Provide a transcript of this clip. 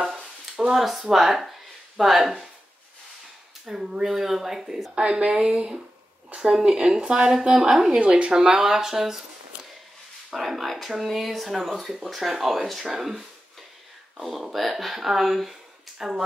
A lot of sweat, but I really, really like these. I may trim the inside of them. I don't usually trim my lashes, but I might trim these. I know most people always trim a little bit. I love